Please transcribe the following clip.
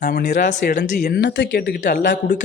நாம் நிராசை அடைஞ்சு என்னத்தை கேட்டுக்கிட்டு அல்லாஹ் கொடுக்க.